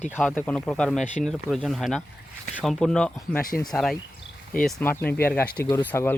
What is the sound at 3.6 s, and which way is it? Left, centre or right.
A man's voice, centre.